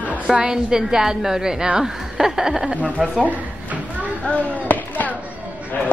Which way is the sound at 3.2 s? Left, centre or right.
Right.